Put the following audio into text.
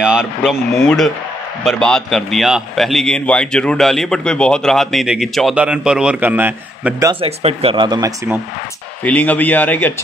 यार, पूरा मूड बर्बाद कर दिया। पहली गेंद वाइड जरूर डाली बट कोई बहुत राहत नहीं देगी। 14 रन पर ओवर करना है, मैं 10 एक्सपेक्ट कर रहा था मैक्सिमम। फीलिंग अभी ये आ रहा है कि अच्छे।